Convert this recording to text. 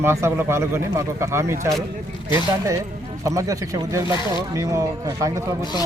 మహాసభలో పాల్గొని మాకు ఒక హామీ ఇచ్చారు. ఏంటంటే సమగ్ర శిక్ష ఉద్యోగులకు మేము కాంగ్రెస్ ప్రభుత్వం.